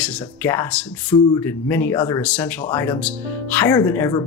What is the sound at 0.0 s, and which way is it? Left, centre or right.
Speech, centre.